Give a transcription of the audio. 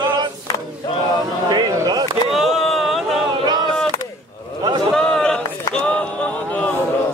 Deyin da, deyin.